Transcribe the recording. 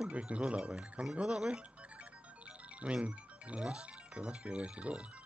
Think we can go that way. Can we go that way? I mean, there must be a way to go.